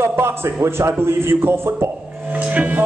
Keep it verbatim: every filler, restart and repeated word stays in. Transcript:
Boxing, which I believe you call football.